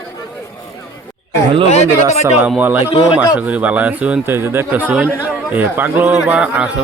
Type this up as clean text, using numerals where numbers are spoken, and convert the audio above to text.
Hello বন্ধুরা, আসসালামু আলাইকুম। আশা করি ভালো আছেন। তো এই যে দেখতেছেন, পাগলা বাবা।